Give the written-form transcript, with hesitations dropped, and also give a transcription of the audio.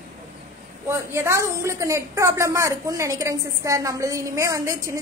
ஏதாவது உங்களுக்கு நெட் ப்ராப்ளமா இருக்கும்னு நினைக்கிறேங்க சிஸ்டர். நம்மளது இனிமே வந்து சின்ன